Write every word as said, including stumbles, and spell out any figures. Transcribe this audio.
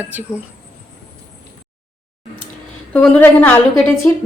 লাগছে খুব। তো বন্ধুরা, এখানে আলু কেটেছি।